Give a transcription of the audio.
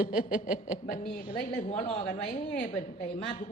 บัดนี้ก็เลยหัวเราะกันไว้ เอ๊ะ เพิ่นไปมาทุก